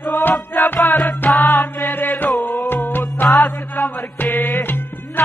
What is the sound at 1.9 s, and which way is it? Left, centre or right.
Music, left.